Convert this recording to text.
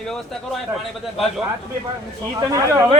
વ્યવસ્થા કરો, અહીં પાણી બધા બાજો. ઈ તમે જો હવે.